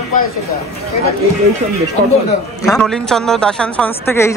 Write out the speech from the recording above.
হ্যাঁ, Nalin Chandra Das and sons থেকে এই।